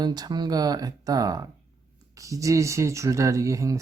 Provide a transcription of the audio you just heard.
참가했다. 기지시 줄다리기 행사.